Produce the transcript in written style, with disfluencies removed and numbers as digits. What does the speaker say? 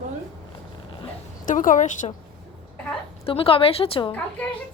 তুমি কবে এসছো? হ্যাঁ, তুমি কবে এসেছো? কালকে।